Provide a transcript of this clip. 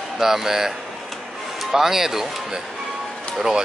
그 다음에 빵에도 네, 여러 가지.